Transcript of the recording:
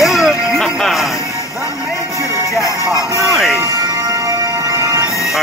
The major jackpot. Nice.